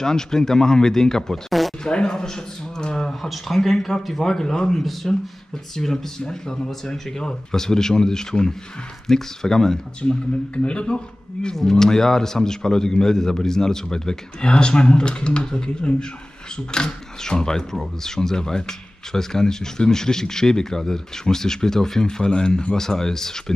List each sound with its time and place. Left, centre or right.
0.0 s speech: centre
3.2 s speech: centre
10.5 s speech: left
11.5 s speech: centre